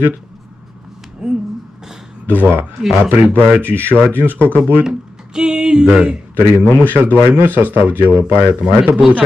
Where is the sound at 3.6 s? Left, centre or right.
Right.